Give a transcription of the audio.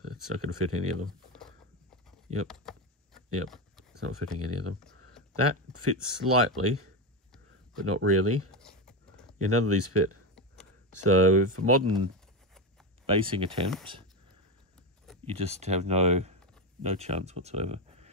It's not going to fit any of them. Yep, it's not fitting any of them. That fits slightly, but not really. Yeah, none of these fit. So for modern basing attempt, you just have no chance whatsoever.